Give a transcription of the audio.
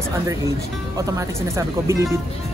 Underage, automatic sinasabi ko, bilibid.